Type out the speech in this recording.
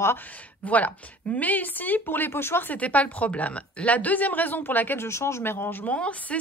Voilà. Mais ici, pour les pochoirs, c'était pas le problème. La deuxième raison pour laquelle je change mes rangements, c'est